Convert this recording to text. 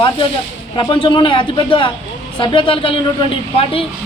ప్రపంచంలోనే అతిపెద్ద సభ్యత్వాలు కలిగినటువంటి పార్టీ.